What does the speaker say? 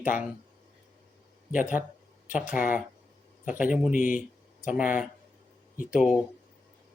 Taṃ yadajjhagā sakyamunī samāhito.